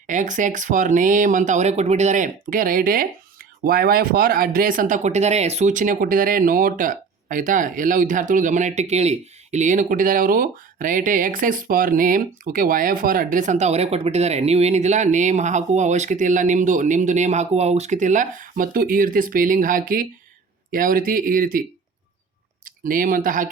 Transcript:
XX for name ಅಂತ ಅವರೇ ಕೊಟ್ಬಿಟ್ಟಿದ್ದಾರೆ. Okay, write a YY for address ಅಂತ ಕೊಟ್ಟಿದ್ದಾರೆ, ಸೂಚನೆ ಕೊಟ್ಟಿದ್ದಾರೆ, ನೋಟ್, ಆಯಿತಾ? ಎಲ್ಲ ವಿದ್ಯಾರ್ಥಿಗಳು ಗಮನ ಇಟ್ಟು ಕೇಳಿ. ಇಲ್ಲಿ ಏನು ಕೊಟ್ಟಿದ್ದಾರೆ ಅವರು? Write a XX for name, okay, YY for address ಅಂತ ಅವರೇ ಕೊಟ್ಬಿಟ್ಟಿದ್ದಾರೆ. ನೀವು ಏನಿದಿಲ್ಲ, ನೇಮ್ ಹಾಕುವ ಅವಶ್ಯಕತೆ ಇಲ್ಲ. ನಿಮ್ಮದು ನೇಮ್ ಹಾಕುವ ಅವಶ್ಯಕತೆ ಇಲ್ಲ. ಮತ್ತು ಈ ರೀತಿ ಸ್ಪೆಲ್ಲಿಂಗ್ ಹಾಕಿ. ಯಾವ ರೀತಿ? ಈ ರೀತಿ ನೇಮ್ ಅಂತ ಹಾಕಿ.